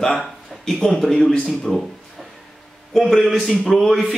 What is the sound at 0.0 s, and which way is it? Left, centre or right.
A man's voice, centre.